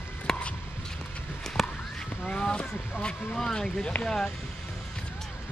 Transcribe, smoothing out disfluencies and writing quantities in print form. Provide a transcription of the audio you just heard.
Off the line, good shot.